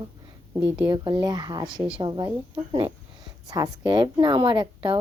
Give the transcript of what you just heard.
Video করলে হাসে সবাই, মানে সাবস্ক্রাইব না আমার একটাও।